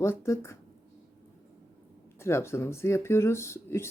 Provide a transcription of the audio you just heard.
Battık. Trabzanımızı yapıyoruz. 3.